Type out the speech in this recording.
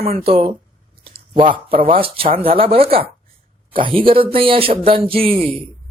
म्हणतो? वाह, प्रवास छान झाला बरं का. काही गरज नाही या शब्दांची.